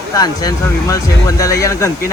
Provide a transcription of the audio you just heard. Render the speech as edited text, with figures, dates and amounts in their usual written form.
તાનસેન છે, વિમલ છે, એવું અંદર લઈ જાય ને ગંદકી.